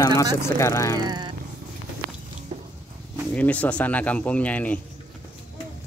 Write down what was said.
Masuk sekarang. Ini suasana kampungnya ini.